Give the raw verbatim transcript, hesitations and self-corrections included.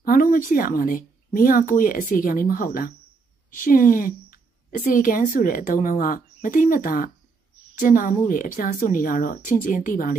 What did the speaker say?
ဘာလို့မဖြစ်ရမှာလဲ။မင်းကကိုယ့်ရဲ့အစေခံလေးမဟုတ်လား။ရှင်အစေခံဆိုတဲ့အသုံးလုံးကမသိမသာကျင်နာမှုတွေအဖျားစွတ်နေတာတော့ချင်းချင်းသိပါလေ။